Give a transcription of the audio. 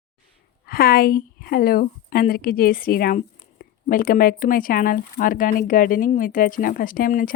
Hi, hello, అందరికీ జై Sriram. Welcome back to my channel organic gardening with Rachana. First time నా